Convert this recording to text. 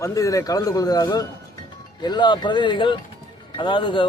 வந்து இதில் கலந்து கொள்கிறார்கள். எல்லா பிரதிநிதிகள், அதாவது.